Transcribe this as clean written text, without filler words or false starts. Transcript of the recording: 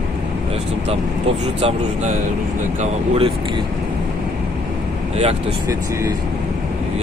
Zresztą tam powrzucam różne urywki, jak to świeci.